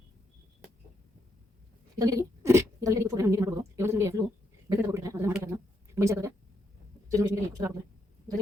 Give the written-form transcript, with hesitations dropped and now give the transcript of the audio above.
ಇದರಲ್ಲಿ ನೀಟಾಗಿ ಮಾಡ್ಬೋದು. ಇವಾಗ ನಿಮಗೆ ಫುಲ್ಲು ಬೆಳಕು ಕೊಟ್ಬಿಟ್ರೆ ಅದನ್ನು ಮಾಡೋಕ್ಕಾಗಲ್ಲ, ತುಂಬ ಈಸಿ ಆಗ್ತದೆ. ಸೊ ಇದು ನೀಟಾಗಿ.